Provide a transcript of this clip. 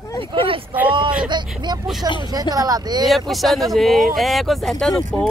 Ficou na história, vinha puxando gente pela ladeira. Vinha puxando gente, consertando ponte.